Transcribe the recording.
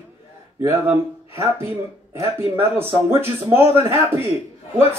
You have a happy, happy metal song, which is more than happy. What's